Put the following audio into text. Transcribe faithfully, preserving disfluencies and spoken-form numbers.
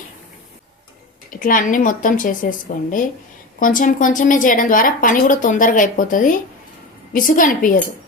ఇట్లా అన్నీ మొత్తం చేసేసుకోండి. కొంచెం కొంచెమే చేయడం ద్వారా పని కూడా తొందరగా అయిపోతుంది, విసుగు అనిపించదు.